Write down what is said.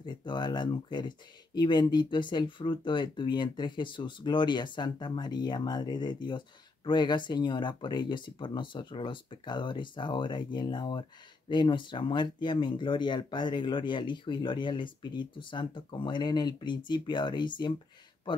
Entre todas las mujeres, y bendito es el fruto de tu vientre, Jesús. Gloria, Santa María, Madre de Dios, ruega, Señora, por ellos y por nosotros los pecadores, ahora y en la hora de nuestra muerte. Amén. Gloria al Padre, gloria al Hijo y gloria al Espíritu Santo, como era en el principio, ahora y siempre, por